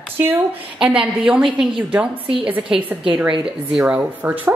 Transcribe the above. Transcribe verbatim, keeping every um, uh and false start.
Two, and then the only thing you don't see is a case of Gatorade Zero for Troy.